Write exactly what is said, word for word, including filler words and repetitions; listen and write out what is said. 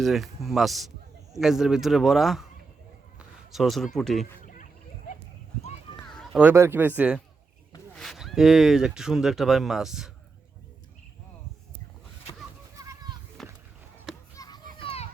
যে মাছ গাছের ভিতরে ভরা ছোট ছোট পুঁটি। আর ওইবার কি পাইছে? এই যে একটা সুন্দর একটা ভাই মাছ।